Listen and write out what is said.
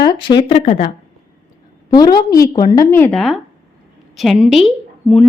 క్షేత్ర కథ. పూర్వం ఈ కొండ మీద చండీ,